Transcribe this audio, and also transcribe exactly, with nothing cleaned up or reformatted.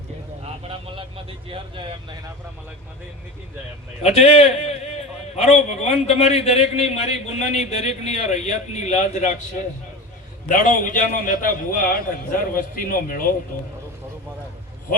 આપણા મલકમાંથી ચેહર જાય એમ નહીં, આપણા મલકમાંથી નીતિન જાય એમ નહીં. અજે મારો ભગવાન તમારી દરેકની, મારી ગુનાની દરેકની આ રૈયાતની લાજ રાખશે. દાડો ઉજાનો મહેતા ભુવા આઠ હજાર વસ્તીનો મેળો હતો.